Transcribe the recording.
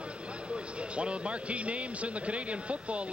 One of the marquee names in the Canadian Football